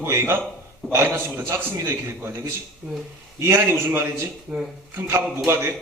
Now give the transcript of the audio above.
A가 마이너스보다 작습니다. 이렇게 될 거 아니야, 그치? 네. 이해하니 무슨 말인지? 네. 그럼 답은 뭐가 돼?